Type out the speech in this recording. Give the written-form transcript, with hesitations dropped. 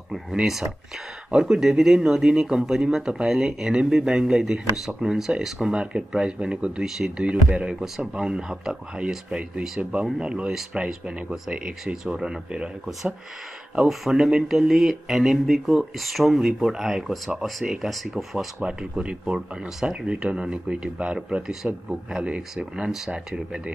सक्नुहुनेछ। अर्को डिभिडेन्ड नदिने कम्पनीमा तपाईँले एनएमबी ब्याङ्कलाई देख्न सक्नुहुन्छ। यसको मार्केट प्राइस भनेको 202 रुपियाँ रहेको छ। 52 हप्ताको highest price 252, lowest price भनेको चाहिँ 194 रहेको छ। अब फन्डामेन्टल्ली एनएमबीको स्ट्रङ रिपोर्ट आएको छ। 80-81को फर्स्ट क्वार्टरको रिपोर्ट अनुसार return on equity 12%, book value 159 रुपियाँ।